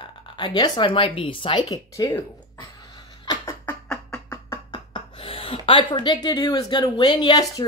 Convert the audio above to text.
I guess I might be psychic too. I predicted who was going to win yesterday.